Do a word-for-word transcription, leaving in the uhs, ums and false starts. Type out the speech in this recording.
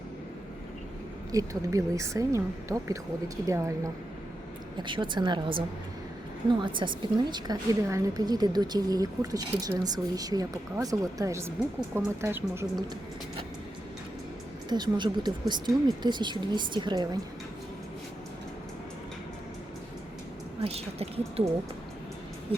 І тут білий синім, то підходить ідеально, якщо це не разом. Ну, а ця спідничка ідеально підійде до тієї курточки джинсової, що я показувала, теж з буковками, теж може бути. Теж може бути в костюмі тисяча двісті гривень. А ще такий топ.